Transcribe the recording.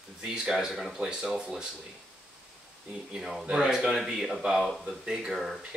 These guys are going to play selflessly. You know, that it's going to be about the bigger